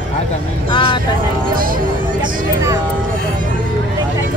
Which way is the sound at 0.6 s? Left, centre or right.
Centre.